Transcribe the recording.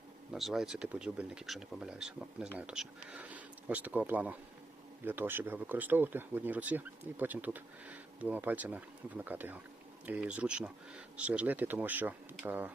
Називається типу дюбельник, якщо не помиляюся. Ну, не знаю точно. Ось такого плану для того, щоб його використовувати в одній руці, і потім тут двома пальцями вмикати його. І зручно сверлити, тому що